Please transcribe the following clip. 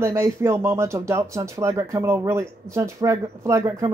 They may feel moments of doubt since flagrant criminal